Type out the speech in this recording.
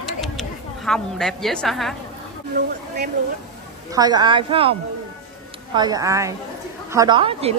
Hồng đẹp dễ sợ hả? Luôn em luôn á. Thôi là ai phải không? Thôi là ai? Hồi đó chị.